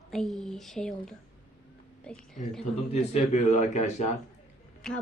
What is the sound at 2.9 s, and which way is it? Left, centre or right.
A man's voice, left.